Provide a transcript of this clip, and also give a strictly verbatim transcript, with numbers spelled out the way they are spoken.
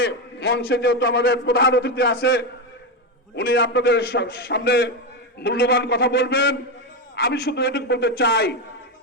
মঞ্চে যেহেতু আমাদের প্রধান অতিথি আছে, উনি আপনাদের সামনে মূল্যবান কথা বলবেন। আমি শুধু এটুকু বলতে চাই।